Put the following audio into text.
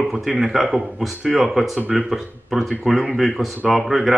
Potem nekako popustijo, kot so bili proti Kolumbiji, ko so dobro igrali.